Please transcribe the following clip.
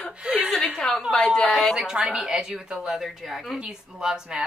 He's an accountant by day. He's like trying to be edgy with the leather jacket. He loves math.